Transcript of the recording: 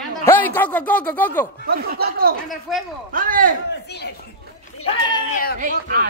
¡Hey, Coco, Coco, Coco! ¡Coco, Coco! ¡Anda el fuego! ¡Mami!